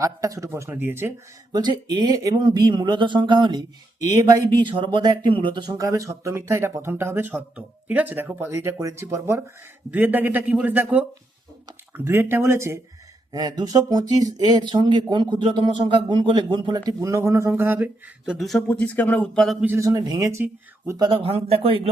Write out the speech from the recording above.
8টা ছোট প্রশ্ন দিয়েছে। বলছে এ এবং বি মূলদ সংখ্যা হলে এ বাই বি সর্বদা একটি মূলদ সংখ্যা হবে, সত্য মিথ্যা? এটা প্রথমটা হবে সত্য, ঠিক আছে। দেখো এটা করেছি পরপর। দুইয়ের দাগেরটা কি বলেছে দেখো, দুইয়েরটা বলেছে 225 এর সঙ্গে কোন ক্ষুদ্রতম সংখ্যা গুণ করলে গুণফল একটি পূর্ণঘন সংখ্যা হবে। তো 225কে আমরা উৎপাদক বিশ্লেষণে ভেঙেছি, উৎপাদক ভাঙতে দেখো এগুলো।